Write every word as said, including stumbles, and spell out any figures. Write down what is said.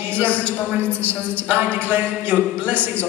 Я хочу помолиться сейчас за тебя. I declare your blessings.